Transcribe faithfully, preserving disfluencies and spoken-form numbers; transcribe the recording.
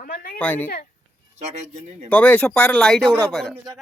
পাইনি। চটের জন্য। তবে এসব পায়রা লাইটে ওড়া পায়রা।